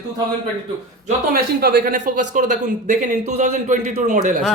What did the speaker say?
2022 যত মেশিন পাবে এখানে ফোকাস করে দেখুন, দেখে নিন, 2022-র মডেল আছে।